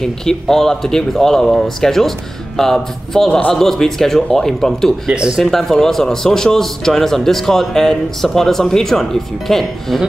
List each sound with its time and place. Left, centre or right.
0.0 s a man's voice: centre
3.3 s a man's voice: left
3.5 s a man's voice: centre
5.1 s speech: centre
5.4 s a man's voice: centre